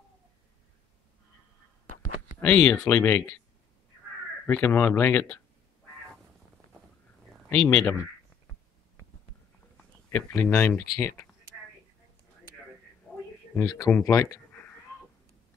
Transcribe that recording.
Hey, a Fleabag. Wrecking my blanket. Hey, madam. Aptly named cat. There's Cornflake.